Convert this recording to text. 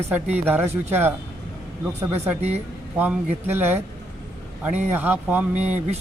साठी धाराशिवच्या लोकसभेसाठी फॉर्म घेतलेले आहेत आणि हा फॉर्म मी 20.